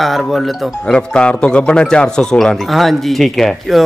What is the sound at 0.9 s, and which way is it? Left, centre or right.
A man's voice, centre.